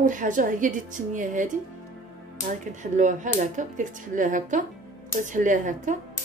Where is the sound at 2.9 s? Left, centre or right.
Right.